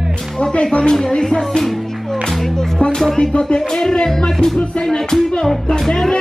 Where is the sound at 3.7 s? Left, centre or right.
Centre.